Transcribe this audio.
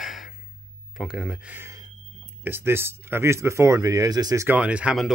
Plonk it in there. It's this, I've used it before in videos. It's this guy and his Hammond